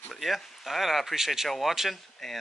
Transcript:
But yeah, all right, I appreciate y'all watching, and